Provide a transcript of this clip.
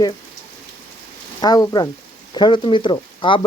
આ ઉપરાંત ખેડૂત મિત્રો, આ.